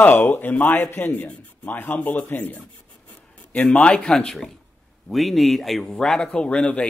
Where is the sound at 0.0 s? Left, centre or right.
Left.